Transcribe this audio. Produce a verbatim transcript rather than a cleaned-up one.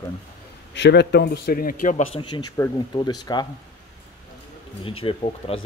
Chevetão do Selinho aqui, ó. Bastante gente perguntou desse carro. A gente vê pouco trazer.